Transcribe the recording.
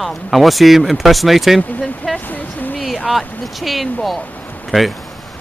And what's he impersonating? He's impersonating me at the chain walk. Okay.